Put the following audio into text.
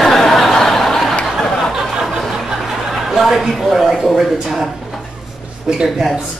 A lot of people are like over the top with their pets.